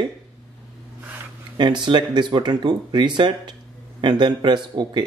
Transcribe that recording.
And select this button to reset and then press OK.